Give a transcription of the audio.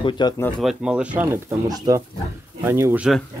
Хотят назвать малышами, потому что они уже